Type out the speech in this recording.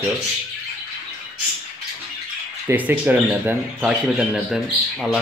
Destek verenlerden, takip edenlerden Allah